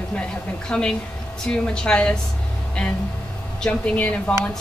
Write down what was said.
Have been coming to Machias and jumping in and volunteering.